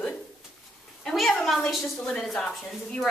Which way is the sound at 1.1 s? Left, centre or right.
Centre.